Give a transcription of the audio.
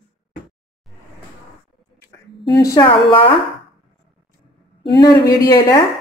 இன்ஷா அல்லாஹ் இன்னொரு வீடியோவில்.